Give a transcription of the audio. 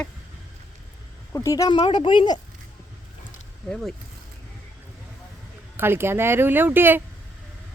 കുട്ടിയുടെ അമ്മ അവിടെ പോയിന്ന്. പോയി കളിക്കാൻ നേരമില്ല കുട്ടിയെ.